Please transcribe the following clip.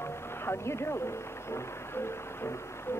How do you do?